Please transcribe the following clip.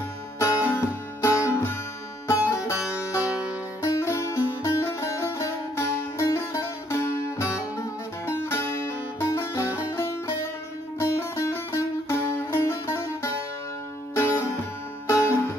(no speech)